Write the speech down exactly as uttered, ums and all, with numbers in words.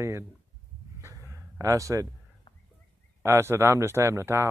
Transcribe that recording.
I said, I said, I'm just having a tie.